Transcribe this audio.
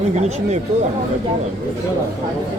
Gün içinde yapıyorlar mı? Yapıyorlar mı? Yapıyorlar.